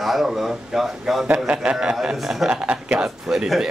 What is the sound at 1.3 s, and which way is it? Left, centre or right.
Speech, centre.